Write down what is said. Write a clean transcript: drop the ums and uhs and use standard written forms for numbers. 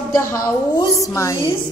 The house is.